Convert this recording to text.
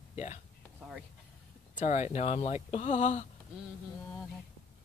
Yeah. Sorry. It's all right. No, I'm like, ah. Mm-hmm.